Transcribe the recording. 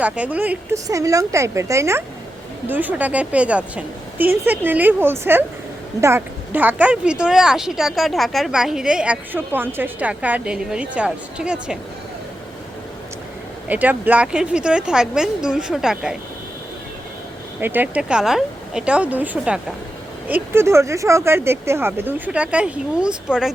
টাকা। এগুলো একটু সেমিলং টাইপের, তাই না? 200 টাকায় পেয়ে যাচ্ছেন। 3 সেট নিলেই হোলসেল। ঢাকার ভিতরে 80 টাকা, ঢাকার বাহিরে 150 টাকা ডেলিভারি চার্জ, ঠিক আছে? এটা ব্ল্যাকের ভিতরে থাকবেন 200 টাকায়। এটা একটা কালার, এটাও 200 টাকা। একটু ধৈর্য সহকারে দেখতে হবে। 200 টাকায় হিউজ প্রোডাক্ট।